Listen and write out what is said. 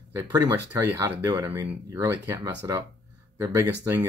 They pretty much tell you how to do it. I mean, you really can't mess it up. Their biggest thing